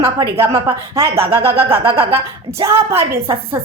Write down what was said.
মাপা রে গা মাপা, হ্যাঁ গা গা গা গা গা গা গা গা, যা পারবেন সা সা।